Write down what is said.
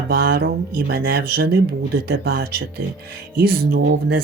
Незабаром і Мене вже не будете бачити, і знов.